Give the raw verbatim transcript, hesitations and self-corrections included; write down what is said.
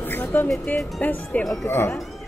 まとめて出しておくから。